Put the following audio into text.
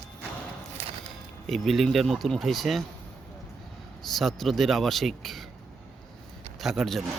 এই বিল্ডিংটা নতুন উঠেছে ছাত্রদের আবাসিক থাকার জন্য।